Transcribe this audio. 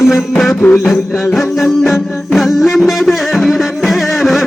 പുലക്കളം കണ്ട നല്ലമ്മ ദേവിയുടെ.